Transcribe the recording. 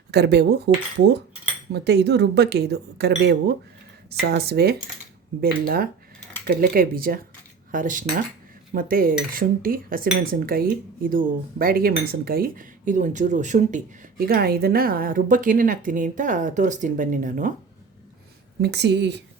ಕರಿಬೇವು, ಉಪ್ಪು, ಮತ್ತು ಇದು ರುಬ್ಬಕ್ಕೆ ಇದು ಕರಿಬೇವು, ಸಾಸಿವೆ, ಬೆಲ್ಲ, ಕಡಲೆಕಾಯಿ ಬೀಜ, ಅರಶಿನ ಮತ್ತು ಶುಂಠಿ, ಹಸಿಮೆಣಸಿನ್ಕಾಯಿ, ಇದು ಬ್ಯಾಡಿಗೆ ಮೆಣಸಿನ್ಕಾಯಿ, ಇದು ಒಂಚೂರು ಶುಂಠಿ. ಈಗ ಇದನ್ನು ರುಬ್ಬಕ್ಕೆ ಏನೇನು ಹಾಕ್ತೀನಿ ಅಂತ ತೋರಿಸ್ತೀನಿ ಬನ್ನಿ. ನಾನು ಮಿಕ್ಸಿ.